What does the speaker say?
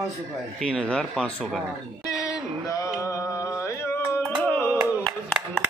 500 का है। 3500 का है।